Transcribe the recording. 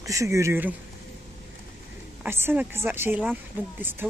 Kuşu görüyorum. Açsana kıza şey lan. Bu tavuk.